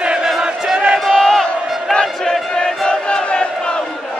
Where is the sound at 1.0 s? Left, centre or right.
Centre.